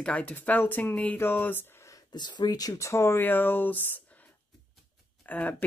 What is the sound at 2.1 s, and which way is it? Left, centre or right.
Speech, left.